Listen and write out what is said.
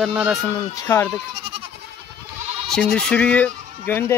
Arasından çıkardık. Şimdi sürüyü gönder.